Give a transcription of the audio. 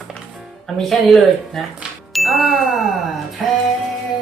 มันมีแค่นี้เลยนะ แท